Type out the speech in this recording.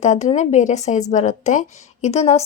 ಆದ್ರೇ ಬೇರೆ ಸೈಜ್ ಬರುತ್ತೆ. ಇದು ನಾವು.